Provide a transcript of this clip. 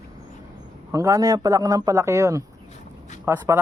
Hanggang ano yan, palaki ng palaki yun. Tapos para